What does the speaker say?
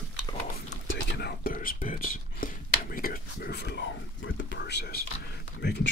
Of taking out those bits, then we could move along with the process, making